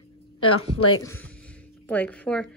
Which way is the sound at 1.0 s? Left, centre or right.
Centre.